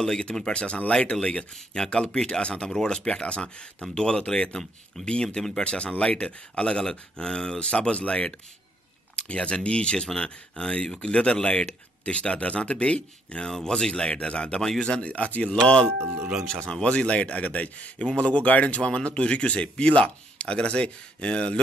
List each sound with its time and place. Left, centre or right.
0.0 s speech: centre
13.5 s speech: centre
14.6 s speech: centre
14.9 s speech: left
15.5 s speech: centre